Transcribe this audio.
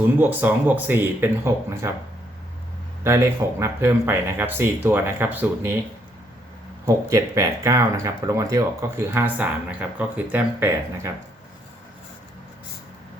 0บวก2บวก4เป็น6นะครับ ได้เลข 6 นับเพิ่มไปนะครับ 4 ตัวนะครับ สูตรนี้ 6 7 8 9 นะครับผลรางวัลที่ออกก็คือ 53 นะครับ ก็คือแต้ม 8 นะครับ